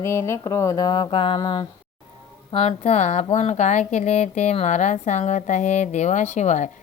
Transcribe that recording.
दिले क्रोध काम. अर्थ, आपण काय केले ते महाराज सांगत आहे. देवाशिवाय.